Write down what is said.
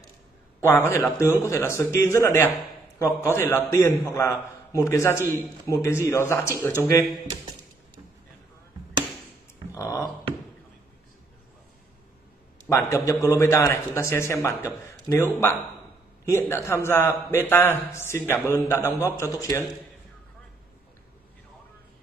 Quà có thể là tướng, có thể là skin rất là đẹp, hoặc có thể là tiền, hoặc là một cái giá trị, một cái gì đó giá trị ở trong game. Đó. Bản cập nhật Closed Beta này, chúng ta sẽ xem bản cập. Nếu bạn hiện đã tham gia beta, xin cảm ơn đã đóng góp cho Tốc Chiến.